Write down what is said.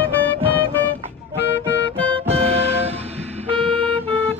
(no speech)